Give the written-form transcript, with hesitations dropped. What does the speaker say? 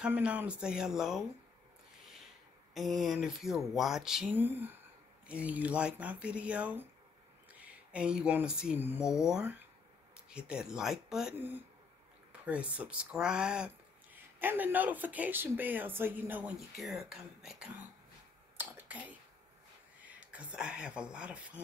Coming on to say hello. And if you're watching and you like my video and you want to see more, hit that like button, press subscribe, and the notification bell so you know when your girl coming back on. Okay? Because I have a lot of fun.